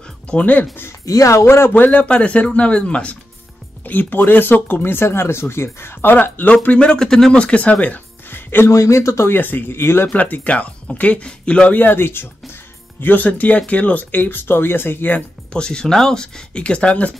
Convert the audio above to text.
con él. Y ahora vuelve a aparecer una vez más. Y por eso comienzan a resurgir. Ahora, lo primero que tenemos que saber, el movimiento todavía sigue y lo he platicado, ¿ok? Y lo había dicho. Yo sentía que los apes todavía seguían posicionados y que estaban